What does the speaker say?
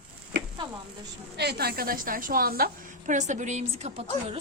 Tamamdır. Evet arkadaşlar, şu anda pırasa böreğimizi kapatıyoruz.